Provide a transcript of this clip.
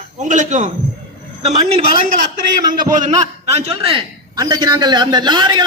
உங்களுக்கும் இந்த மண்ணின் வளங்கள் அத்தனையும் அங்க போகுதுன்னா நான் சொல்றேன், அன்றைக்கு நாங்கள் அந்த லாரிகளை.